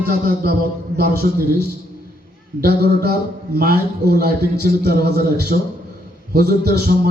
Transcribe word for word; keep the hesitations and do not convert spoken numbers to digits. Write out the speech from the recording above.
যাতায়াত বাবদ বারোশো তিরিশ, ডেকোরেটর, মাইক ও লাইটিং ছিল তেরো হাজার একশো। হুজুরদের সম্মান।